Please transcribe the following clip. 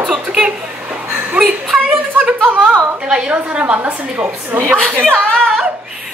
저 어떻게 우리 8년을 사귀었잖아. 내가 이런 사람 만났을 리가 없어. 아니야.